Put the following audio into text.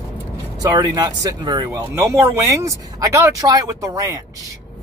It's already not sitting very well. No more wings. I got to try it with the ranch.